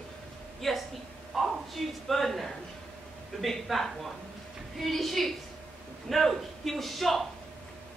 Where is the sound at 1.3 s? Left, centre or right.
Centre.